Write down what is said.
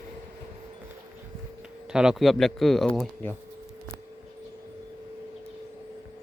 ถ้าเราเคลือบแลกเกอร์เอาเดี๋ยว